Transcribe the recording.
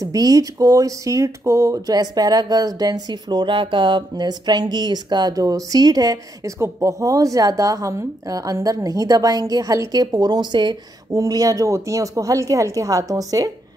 बीज को, इस सीड को, जो एस्पेरागस डेंसीफ्लोरा का स्प्रेंगी, इसका जो सीड है, इसको बहुत ज़्यादा हम अंदर नहीं दबाएंगे। हल्के पोरों से, उंगलियां जो होती हैं उसको हल्के हल्के हाथों से।